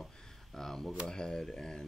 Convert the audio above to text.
We'll go ahead and